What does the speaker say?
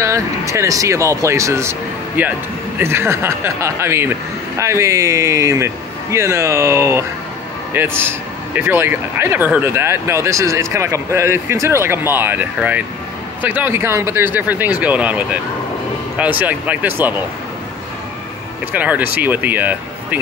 Tennessee of all places. Yeah, I mean, you know, it's, if you're like, I never heard of that. No, this is, it's kind of like a, consider it like a mod, right? It's like Donkey Kong, but there's different things going on with it. Let's see, like this level. It's kind of hard to see with the thing.